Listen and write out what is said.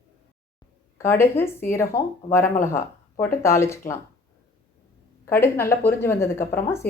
கடுகு, சீரகம், வரமிளகா போட்டு தாளிச்சுக்கலாம். கடுகு நல்லா பொரிஞ்சு வந்ததுக்கப்புறமா.